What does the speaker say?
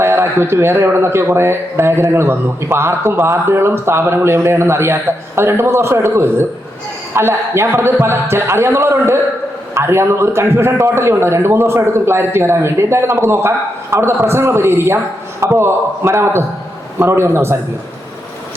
തയ്യാറാക്കി വെച്ച് വേറെ എവിടെ നിന്നൊക്കെ കുറേ ഡയഗ്രങ്ങൾ വന്നു. ഇപ്പം ആർക്കും വാർഡുകളും സ്ഥാപനങ്ങളും എവിടെയാണെന്ന് അറിയാത്ത, അത് 2-3 വർഷം എടുക്കും ഇത്. അല്ല, ഞാൻ പറഞ്ഞത് പല അറിയാവുന്നവരുണ്ട്, അറിയാവുന്ന ഒരു കൺഫ്യൂഷൻ ടോട്ടലി ഉണ്ട്. 2-3 വർഷം എടുക്കും ക്ലാരിറ്റി വരാൻ വേണ്ടി. എന്തായാലും നമുക്ക് നോക്കാം, അവിടുത്തെ പ്രശ്നങ്ങൾ പരിഹരിക്കാം. അപ്പോൾ മരാമത്ത് മറുപടി ഒന്ന് അവസാനിപ്പിക്കാം.